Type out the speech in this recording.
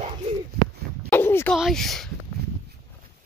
Anyways, guys.